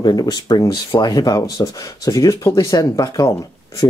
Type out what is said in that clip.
End up with springs flying about and stuff. So if you just put this end back on,